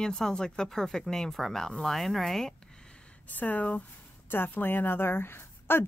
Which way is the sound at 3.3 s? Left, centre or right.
Left.